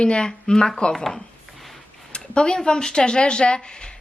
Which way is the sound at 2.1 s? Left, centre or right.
Left.